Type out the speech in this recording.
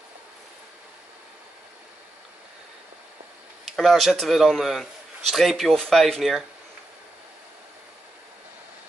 En daar zetten we dan een streepje of 5 neer.